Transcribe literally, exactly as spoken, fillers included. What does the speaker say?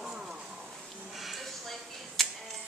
The Schlenkies and.